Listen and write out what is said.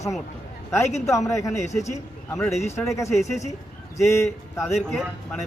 অসমর্থ। তাই কিন্তু আমরা এখানে এসেছি, আমরা রেজিস্ট্রারের কাছে এসেছি যে তাদেরকে মানে।